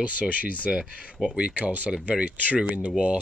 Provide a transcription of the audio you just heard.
So she's what we call sort of very true in the water.